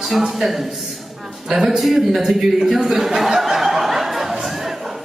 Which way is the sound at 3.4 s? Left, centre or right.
Centre.